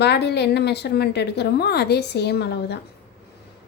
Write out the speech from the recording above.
பாடியில் என்ன மெஷர்மெண்ட் எடுக்கிறோமோ அதே சேம் அளவு தான்.